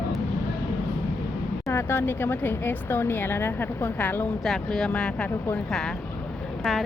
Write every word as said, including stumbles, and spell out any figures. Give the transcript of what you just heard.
ค่ะตอนนี้ก็มาถึงเอสโตเนียแล้วนะคะ ทุกคนค่ะลงจากเรือมาค่ะทุกคนค่ะ ค่ะ.